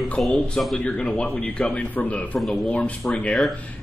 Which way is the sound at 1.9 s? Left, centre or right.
Left.